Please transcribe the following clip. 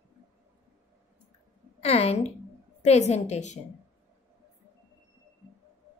And presentation.